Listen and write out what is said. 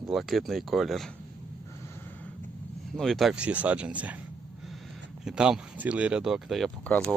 Блакитний колір. Ну і так всі саджанці. І там цілий рядок, де я показував.